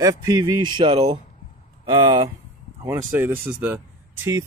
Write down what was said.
FPVShuttle. I want to say this is the T.